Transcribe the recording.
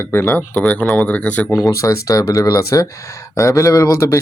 লাগবে না। তবে এখন আমাদের কাছে কোন কোন সাইজটা অ্যাভেলেবেল আছে, অ্যাভেলেবেল বলতে।